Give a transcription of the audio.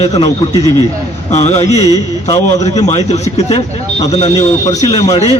ನಾವು ಕೊಟ್ಟಿದ್ದೀವಿ. ಹಾಗಾಗಿ ತಾವು ಅದಕ್ಕೆ ಮಾಹಿತಿ ಸಿಕ್ಕುತ್ತೆ, ಅದನ್ನು ನೀವು ಪರಿಶೀಲನೆ ಮಾಡಿ.